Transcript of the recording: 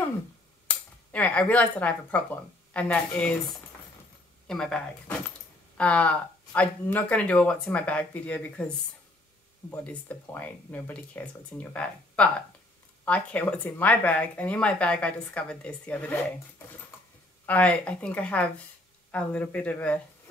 Anyway, I realized that I have a problem, and that is in my bag. I'm not going to do a what's in my bag video because what is the point? Nobody cares what's in your bag, but I care what's in my bag. And in my bag, I discovered this the other day. I think I have a little bit of a